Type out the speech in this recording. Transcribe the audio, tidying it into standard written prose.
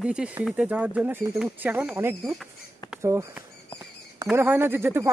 দিয়েছি সিঁড়িতে যাওয়ার জন্য, সিঁড়িতে উঠছি এখন অনেক দূর, তো মনে হয় না যে যেতে পারবো।